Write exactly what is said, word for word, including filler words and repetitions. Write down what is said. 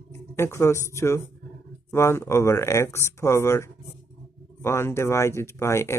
equals to one over x power one divided by